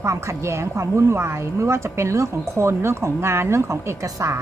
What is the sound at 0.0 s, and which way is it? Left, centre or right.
A woman's voice, right.